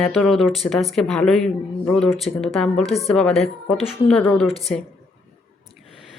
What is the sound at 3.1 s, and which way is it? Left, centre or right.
Speech, centre.